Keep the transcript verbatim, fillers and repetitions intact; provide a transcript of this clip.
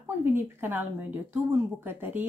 Bun venit pe canalul meu de YouTube, în bucătărie.